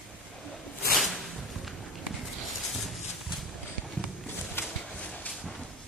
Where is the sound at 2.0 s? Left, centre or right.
Centre.